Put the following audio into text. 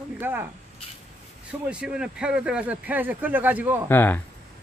우리가 숨을 쉬면은 폐로 들어가서 폐에서 걸러가지고 예.